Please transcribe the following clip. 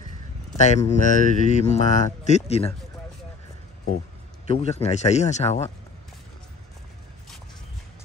Tem Rimatit gì nè. Ồ, chú chắc nghệ sĩ hay sao á.